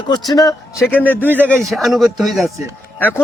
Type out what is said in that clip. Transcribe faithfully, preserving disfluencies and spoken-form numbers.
করছে না, সেখানে দুই জায়গায় আনুগত্য হয়ে যাচ্ছে এখন।